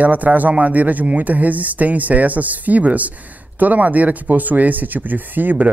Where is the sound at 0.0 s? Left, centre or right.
Right.